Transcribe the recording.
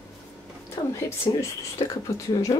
Tam hepsini üst üste kapatıyorum.